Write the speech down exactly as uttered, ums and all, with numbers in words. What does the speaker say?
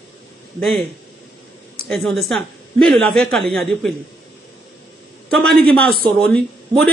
Bẹ́ẹ̀ ẹ ti understand. Mélòó la fẹ́ kà lẹ́yìn Adépèlé? Tó bá ní kí n máa sọ̀rọ̀ ni mo dé.